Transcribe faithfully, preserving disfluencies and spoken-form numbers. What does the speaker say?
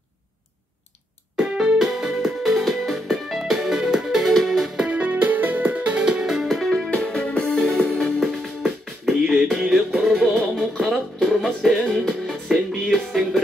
Биле, биле, құрбым, қарап тұрма сен, сен билесең.